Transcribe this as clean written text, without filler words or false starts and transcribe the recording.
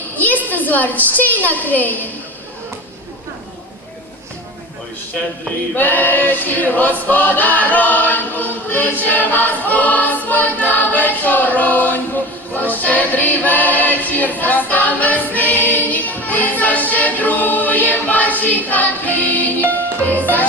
Їсти зварить, ще й накриє. Ой, щедрий Вечір, господароньку, кличе вас Господь на вечороньку, о щедрий вечір застав нас нині, ми защедруєм вашій хатині, ми.